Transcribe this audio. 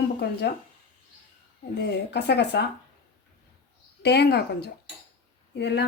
கொஞ்சம், இது கசகசா, தேங்காய் கொஞ்சம், இதெல்லாம்.